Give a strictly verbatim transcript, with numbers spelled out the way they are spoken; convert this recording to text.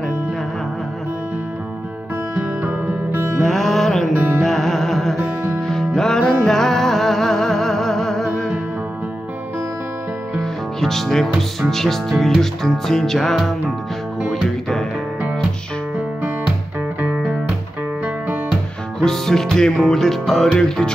Хичнээн хүссэн ч ястаг ертөнцийн жамд хүлэгдэж. Хүсэл тэмүүлэл оргилж.